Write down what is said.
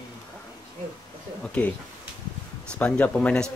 Okey. Sepanjang permainan.